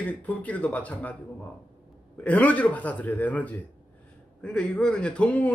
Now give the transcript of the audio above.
부부끼리도 마찬가지고 막 에너지로 받아들여야 돼, 에너지. 그러니까 이거는 이제 동물.